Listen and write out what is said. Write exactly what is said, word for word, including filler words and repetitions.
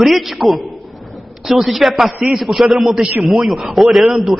Crítico. Se você tiver paciência, continuar dando um bom testemunho, orando,